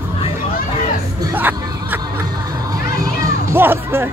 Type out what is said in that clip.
Bosna.